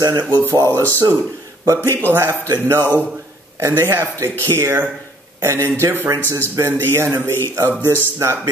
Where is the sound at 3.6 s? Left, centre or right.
Right.